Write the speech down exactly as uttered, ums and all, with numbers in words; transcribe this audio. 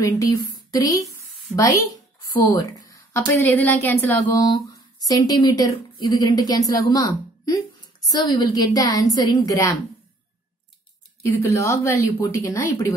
Twenty three by four. அப்ப இதுல எதெல்லாம் கேன்சல் ஆகும்? சென்டிமீட்டர் இதுக்கு ரெண்டு கேன்சல் ஆகுமா? ம் So we will get the answer in gram. இதுக்கு லாக் வேல்யூ போட்டீங்கன்னா இப்படி.